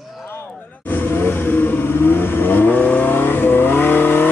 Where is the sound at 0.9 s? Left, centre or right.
Left.